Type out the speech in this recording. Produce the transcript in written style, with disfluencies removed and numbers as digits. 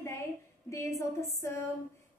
Ideia de exaltação,